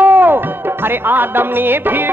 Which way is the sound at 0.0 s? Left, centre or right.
Right.